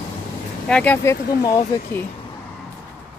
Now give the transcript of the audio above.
É a gaveta do móvel aqui.